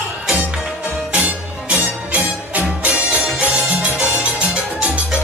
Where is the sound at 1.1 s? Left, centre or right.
Right.